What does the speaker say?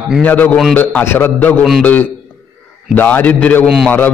അജ്ഞത കൊണ്ട്, അശ്രദ്ധ കൊണ്ട്, ദാരിദ്ര്യവും.